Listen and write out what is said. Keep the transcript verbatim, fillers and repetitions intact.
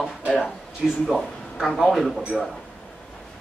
အဲ့ဒါကျေးဇူးတော်ကံကောင်းတယ်လို့မပြောရတာ။